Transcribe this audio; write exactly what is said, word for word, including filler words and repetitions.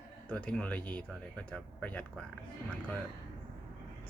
ตัวเทคโนโลยีตัวอะไรก็จะประหยัดกว่า มันก็